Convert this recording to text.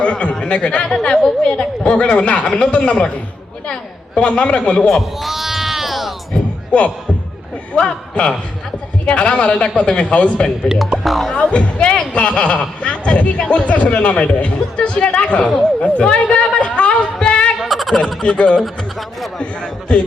না না না, বউ কইয়া ডাকবা। বউ কইয়া ডাকবো না, আমি নতুন নাম রাখি। কি নাম? তোমার নাম রাখবো অফ। অফ। ওয়াপ। হ্যাঁ। আচ্ছা ঠিক আছে। আর আমার ডাকবা তুমি হাউস ব্যাংক পেয়ে। House bank. আচ্ছা ঠিক আছে। উচ্চ সুরে নাম এটা। উচ্চ শিরা ডাক দিব। হ্যাঁ, আচ্ছা। কই গো আমার হাউস ব্যাংক? কি গো? কি?